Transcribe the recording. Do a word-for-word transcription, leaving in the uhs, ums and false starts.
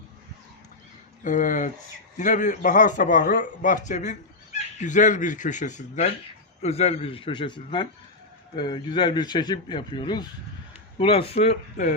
Evet, yine bir bahar sabahı bahçemin güzel bir köşesinden, özel bir köşesinden e, güzel bir çekim yapıyoruz. Burası e,